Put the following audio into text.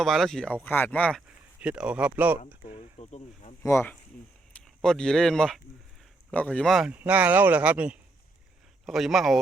ว่าเราสิเอาขาดมาเฮ็ดเอาครับเรา สามตัวตัวต้นหาม ว่า พอดีเลยเห็นบ่ เราก็สิมาหน้าเราแหละครับนี่ เราก็สิมาเอา